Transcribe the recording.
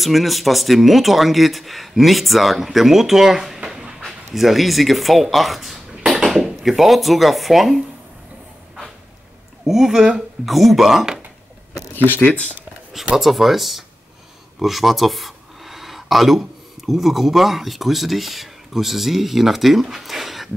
Zumindest was den Motor angeht, nicht sagen. Der Motor, dieser riesige V8, gebaut sogar von Uwe Gruber. Hier steht's, schwarz auf weiß oder schwarz auf Alu. Uwe Gruber, ich grüße dich, grüße Sie, je nachdem.